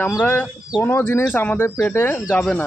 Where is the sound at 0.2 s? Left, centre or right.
Left.